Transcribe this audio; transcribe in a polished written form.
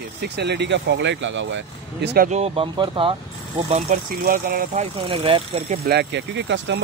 6 LED का fog light लगा हुआ है। इसका जो बम्पर था वो bumper silver colour था, इसमें मैंने रैप करके ब्लैक किया क्योंकि कस्टमर।